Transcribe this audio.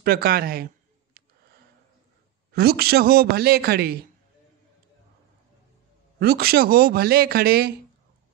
प्रकार है। वृक्ष हो भले खड़े, वृक्ष हो भले खड़े।